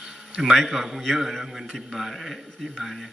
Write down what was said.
สมัยก่อนคงเยอะนะเงิน10 บาท10 บาทเนี่ย